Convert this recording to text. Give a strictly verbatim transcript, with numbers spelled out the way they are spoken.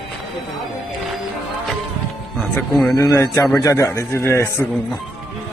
啊，这工人正在加班加点的就在施工啊。